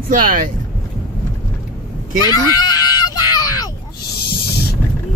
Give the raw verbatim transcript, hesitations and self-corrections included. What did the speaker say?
Inside. Candy? Shh.